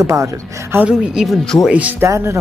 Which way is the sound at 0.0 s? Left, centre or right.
Right.